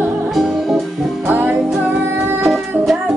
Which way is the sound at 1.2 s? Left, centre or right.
Right.